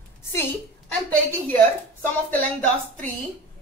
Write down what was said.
See, I am taking here sum of the length as 3,